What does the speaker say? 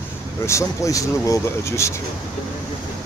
There are some places in the world that are just